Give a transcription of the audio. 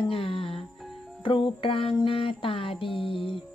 ง่า รูปร่างหน้าตาดี